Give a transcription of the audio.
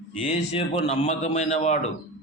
యోసేపు నమ్మకమైన వాడు.